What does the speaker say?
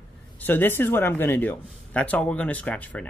So this is what I'm going to do. That's all we're going to scratch for now.